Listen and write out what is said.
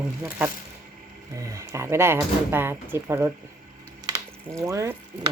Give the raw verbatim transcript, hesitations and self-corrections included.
นะครับ ขาดไม่ได้ครับน้ำปลาทิพรส วัด